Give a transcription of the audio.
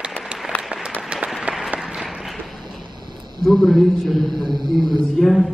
Добрый вечер, дорогие друзья.